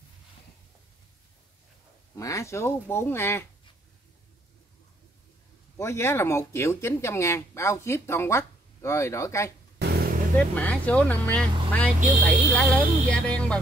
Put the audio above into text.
Mã số 4A có giá là 1.900.000, bao ship toàn quốc. Rồi đổi cây. Tiếp mã số 5A, mai chiếu thủy lá lớn da đen bà.